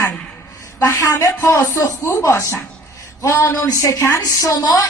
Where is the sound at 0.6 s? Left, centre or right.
Left.